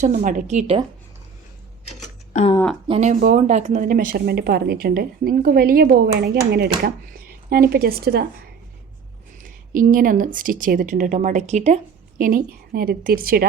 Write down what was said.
ഒന്ന് മടക്കിയിട്ട് ഞാൻ ബോ ഉണ്ടാക്കുന്നതിന്റെ മെഷർമെൻറ്റ് പറഞ്ഞിട്ടുണ്ട്. നിങ്ങൾക്ക് വലിയ ബോ വേണമെങ്കിൽ അങ്ങനെ എടുക്കാം. ഞാനിപ്പോൾ ജസ്റ്റ് ഇതാ ഇങ്ങനെ ഒന്ന് സ്റ്റിച്ച് ചെയ്തിട്ടുണ്ട് കേട്ടോ, മടക്കിയിട്ട്. ഇനി നേരെ തിരിച്ചിടാം.